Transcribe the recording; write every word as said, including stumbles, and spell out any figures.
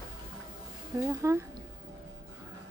ดูนะคะ